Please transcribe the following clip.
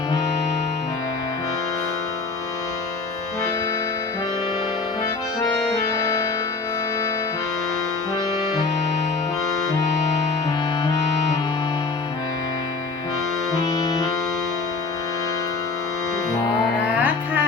ভরা।